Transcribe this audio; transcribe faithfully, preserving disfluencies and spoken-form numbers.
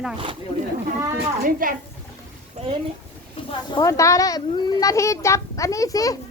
หน่อย นี่จ้ะ โอ้ตายแล้วนาทีจับอันนี้สิ